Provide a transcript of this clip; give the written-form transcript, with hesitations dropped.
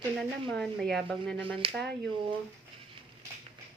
Ito na naman, mayabang na naman tayo.